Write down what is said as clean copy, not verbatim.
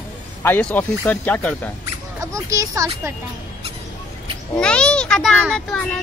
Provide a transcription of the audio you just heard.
IAS officer क्या करता है? अब वो केस सॉल्व करता है। नहीं, अदालत वाला।